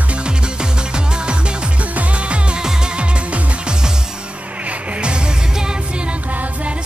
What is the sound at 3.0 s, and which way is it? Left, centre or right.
Music, right.